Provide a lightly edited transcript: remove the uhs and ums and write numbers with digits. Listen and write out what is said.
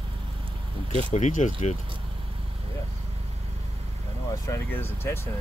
Well, guess what he just did? Yes. I know, I was trying to get his attention.